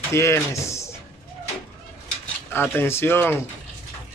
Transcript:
Tienes. Atención.